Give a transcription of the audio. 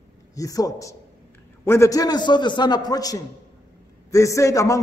He thought. When the tenants saw the son approaching, they said among